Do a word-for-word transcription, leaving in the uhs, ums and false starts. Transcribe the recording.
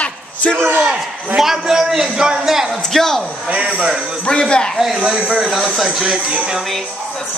Timberwolves, Marbury and Garnett. Let's go. Larry Bird. Let's Bring it back. Hey, Larry Bird, that looks like Jake. You feel me? That's